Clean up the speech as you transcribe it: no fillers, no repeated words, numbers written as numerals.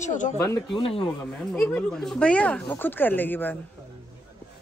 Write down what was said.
बंद क्यों नहीं होगा मैम, नॉर्मल बंद। भैया वो खुद कर लेगी बंद।